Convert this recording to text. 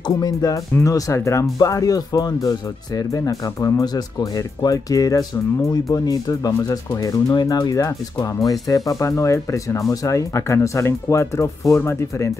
Recomendar, nos saldrán varios fondos. Observen, acá podemos escoger cualquiera, son muy bonitos. Vamos a escoger uno de Navidad, escojamos este de Papá Noel, presionamos ahí. Acá nos salen cuatro formas diferentes.